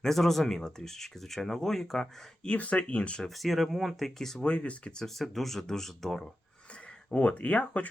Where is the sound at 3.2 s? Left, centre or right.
Centre.